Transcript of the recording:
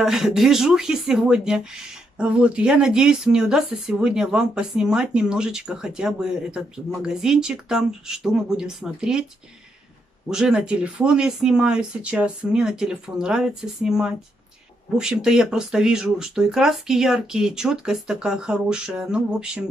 Движухи сегодня. Вот, я надеюсь, мне удастся сегодня вам поснимать немножечко хотя бы этот магазинчик там, что мы будем смотреть. Уже на телефон я снимаю сейчас. Мне на телефон нравится снимать. В общем-то, я просто вижу, что и краски яркие, и четкость такая хорошая. Ну, в общем,